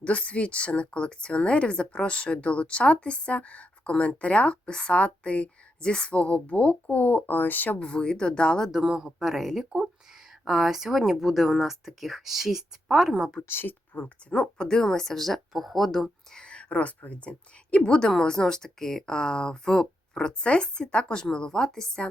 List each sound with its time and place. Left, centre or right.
0.0 s speech: left
7.8 s speech: centre
8.7 s speech: centre
13.5 s speech: left
13.9 s a woman's voice: left
14.3 s speech: centre
16.3 s a woman's voice: centre